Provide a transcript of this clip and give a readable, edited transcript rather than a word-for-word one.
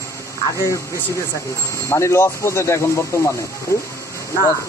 আগে বেশি বেচা কিনা। মানে লস প্রজেক্ট এখন বর্তমানে? না।